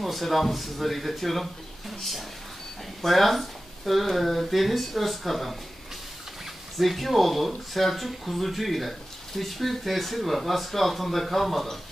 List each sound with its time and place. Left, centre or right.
0.0 s speech: centre
6.8 s speech: centre